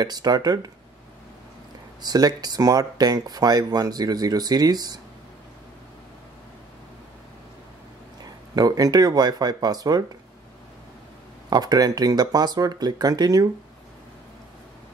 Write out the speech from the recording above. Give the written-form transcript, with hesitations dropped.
Get started. Select Smart Tank 5100 series. Now enter your Wi-Fi password. After entering the password, click continue.